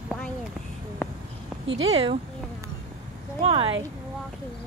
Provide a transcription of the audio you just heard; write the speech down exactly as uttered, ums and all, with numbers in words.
Lion shoes. You do? Yeah. Why? Walking.